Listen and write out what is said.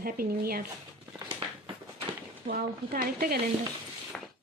Happy new year. Wow, এটা আরেকটা calendar.